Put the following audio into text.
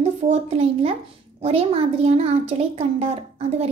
வந்து ஃபோர்த் லைனில் ஒரே மாதிரியான ஆற்றலை கண்டார், அது வரைக்கும்.